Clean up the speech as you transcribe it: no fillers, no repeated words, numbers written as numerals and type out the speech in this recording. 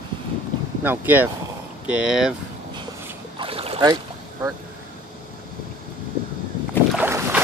No, give. Give. Right. Right.